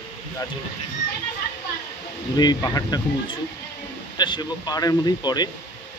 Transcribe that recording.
গাছগুলোতে। দূরে এই পাহাড়টা খুব উঁচু, এটা সেবক পাহাড়ের মধ্যেই পড়ে।